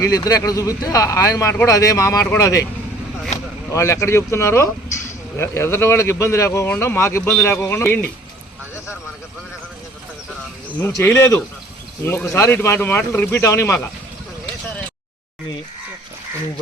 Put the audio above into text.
వీళ్ళిద్దరు ఎక్కడ చూపిస్తే ఆయన మాట కూడా అదే, మా మాట కూడా అదే. వాళ్ళు ఎక్కడ చెప్తున్నారో ఎదుటి వాళ్ళకి ఇబ్బంది లేకోకుండా, మాకు ఇబ్బంది లేకోకుండా చేయండి. నువ్వు చేయలేదు. ఇంకొకసారి ఇటు మాటలు రిపీట్ అవని మాకు. నువ్వు.